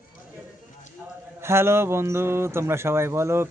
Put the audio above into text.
Hello বন্ধু, তোমরা সবাই বলো।